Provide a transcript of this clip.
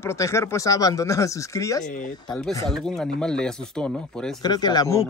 Proteger, pues ha abandonado a sus crías. Tal vez algún animal le asustó, ¿no? Por eso creo que la muca.